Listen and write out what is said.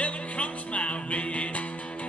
Ever comes my way.